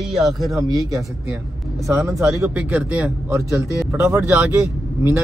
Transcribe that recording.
आखिर हम यही कह सकते हैं। एहसान अंसारी को पिक करते हैं और चलते हैं फटाफट जाके मीना।